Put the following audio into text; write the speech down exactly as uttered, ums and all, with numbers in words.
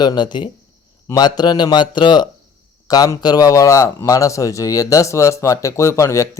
નથી. માત્ર ને માત્ર કામ કરવાવાળા માણસો જોઈએ. દસ વર્ષ માટે કોઈ પણ વ્યક્તિ.